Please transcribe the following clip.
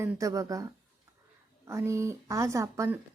बघा. आणि आज आपण.